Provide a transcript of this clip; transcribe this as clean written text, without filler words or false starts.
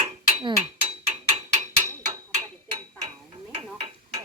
อืม เขาก็ได้เป็นเปล่าแม่เนาะ